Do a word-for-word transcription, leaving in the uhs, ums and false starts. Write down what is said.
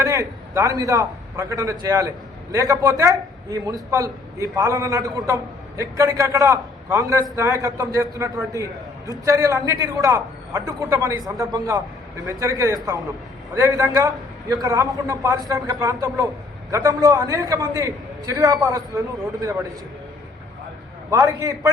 దాని మీద ప్రకటన చేయాలి. లేకపోతే ఈ మున్సిపల్ ఈ పాలనను అడ్డుకుంటాం. ఎక్కడికక్కడ కాంగ్రెస్ నాయకత్వం చేస్తున్నటువంటి దుశ్చర్యలన్నిటిని కూడా అడ్డుకుంటామని ఈ సందర్భంగా మేము హెచ్చరిక చేస్తా ఉన్నాం. అదేవిధంగా ఈ యొక్క రామగుండం పారిశ్రామిక ప్రాంతంలో గతంలో అనేక మంది చిరు వ్యాపారస్తులను రోడ్డు మీద పడేసారు. వారికి ఇప్పటి.